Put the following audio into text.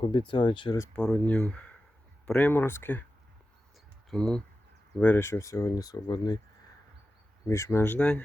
Обіцяю через пару днів приморозки, тому вирішив сьогодні свободний більш-менш день.